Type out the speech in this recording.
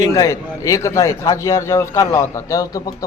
लिंगायत एकच आहेत. हा GR ज्यावेळेस काढला होता त्यावेळेस तर फक्त.